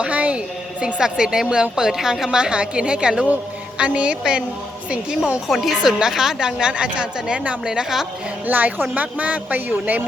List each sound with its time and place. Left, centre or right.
0.0 s a woman's voice: right
5.5 s a woman's voice: centre; by 7.5 s right
7.6 s a woman's voice: centre
8.4 s speech: right